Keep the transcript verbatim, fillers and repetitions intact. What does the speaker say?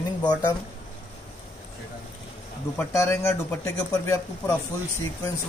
Bottom, दुपट्टा रहेगा, दुपट्टे के ऊपर भी आपको पूरा फुल सीक्वेंस।